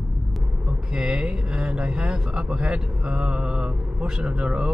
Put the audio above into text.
Okay, and I have up ahead a portion of the road.